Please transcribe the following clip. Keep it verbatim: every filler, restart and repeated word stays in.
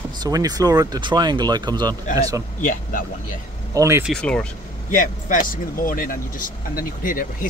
So when you floor it, the triangle light comes on. Uh, This one. Yeah, that one, yeah. Only if you floor it. Yeah, first thing in the morning, and you just, and then you could hear it.